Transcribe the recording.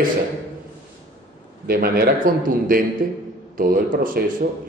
De manera contundente todo el proceso.